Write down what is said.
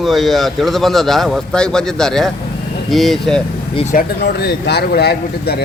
ತಿಳಿದು ಬಂದದ, ಹೊಸ್ದಾಗಿ ಬಂದಿದ್ದಾರೆ. ಈ ಶೆಡ್ ನೋಡ್ರಿ, ಕಾರುಗಳು ಹೇಗೆ ಬಿಟ್ಟಿದ್ದಾರೆ.